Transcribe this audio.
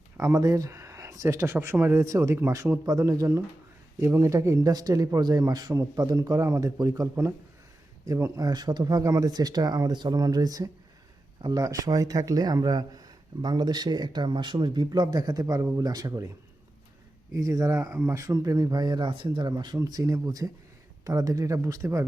আমাদের চেষ্টা সবসময় রয়েছে অধিক মাশরুম উৎপাদনের জন্য এবং এটাকে ইন্ডাস্ট্রিয়ালি পর্যায়ে মাশরুম উৎপাদন করা আমাদের পরিকল্পনা এবং শতভাগ আমাদের চেষ্টা আমাদের চলমান রয়েছে। আল্লাহ সহায় থাকলে আমরা বাংলাদেশে একটা মাশরুমের বিপ্লব দেখাতে পারবো বলে আশা করি। এই যে যারা মাশরুম প্রেমী ভাইয়েরা আছেন, যারা মাশরুম চিনে বোঝে, তারা দেখলে এটা বুঝতে পারবে।